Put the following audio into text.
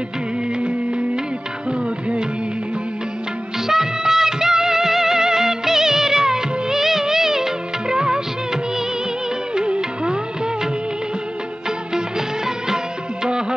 खो गई। शम्मा जलती रही, रोशनी खो गई।